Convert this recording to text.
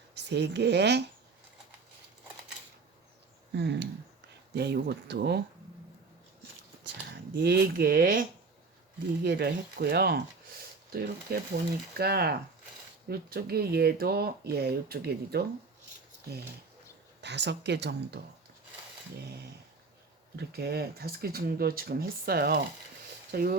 세 개, 네, 요것도 자, 네 개, 네 개를 했고요. 또 이렇게 보니까 요쪽에 얘도, 예, 요쪽에도 예, 다섯 개 정도, 예, 이렇게 다섯 개 정도 지금 했어요. 자, 요.